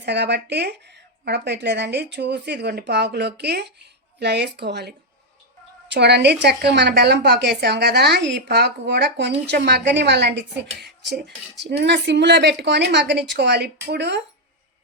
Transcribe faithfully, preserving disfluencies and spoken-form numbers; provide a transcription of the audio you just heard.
కాబట్టి వడపోయట్లేదండి. చూసి ఇదిగోండి పాకులోకి ఇలా వేసుకోవాలి. చూడండి, చక్కగా మన బెల్లం పాకు వేసాం కదా, ఈ పాకు కూడా కొంచెం మగ్గనివ్వాలండి. చిన్న సిమ్లో పెట్టుకొని మగ్గనిచ్చుకోవాలి. ఇప్పుడు.